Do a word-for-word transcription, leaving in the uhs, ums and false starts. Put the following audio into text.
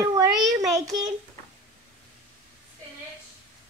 What are you making? Spinach.